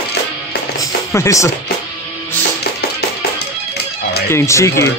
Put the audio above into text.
All right. Getting cheeky.